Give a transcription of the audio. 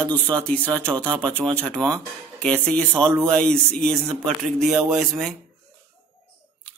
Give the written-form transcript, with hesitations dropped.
दूसरा, तीसरा, चौथा, पांचवा, छठवां, कैसे ये सॉल्व हुआ है, ये सबका ट्रिक दिया हुआ है इसमें।